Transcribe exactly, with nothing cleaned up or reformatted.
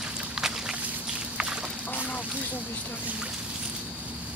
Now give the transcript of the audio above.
Oh no, please don't be stuck in there.